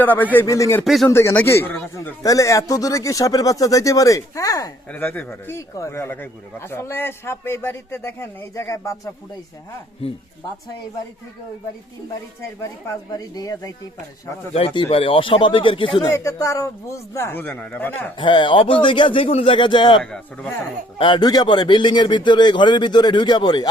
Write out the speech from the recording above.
পাইছে এই বিল্ডিং এর পেছন থেকে নাকি? তাহলে এত দূরে কি সাপের বাচ্চা যাইতে পারে? হ্যাঁ, এটা যাইতেই পারে, কি করে? পুরো এলাকায় ঘুরে বাচ্চা। আসলে সাপ এই বাড়িতে দেখেন, এই জায়গায় বাচ্চা ফুটাইছে। হ্যাঁ, বাচ্চা এই বাড়ি থেকে ওই বাড়ি, তিন বাড়ি, চার বাড়ি, পাঁচ বাড়ি দিয়ে যাইতেই পারে, স্বাভাবিক। যাইতেই পারে, অস্বাভাবিকের কিছু না। এটা তো আরো বুঝ না, বুঝে না, এটা বাচ্চা। হ্যাঁ, অবুঝ দেখে যে কোনো জায়গায় যায় ছোট বাচ্চার মতো ঢুকে পড়ে, বিল্ডিং এর ভিতরে, ঘরের ভিতরে ঢুকে পড়ে।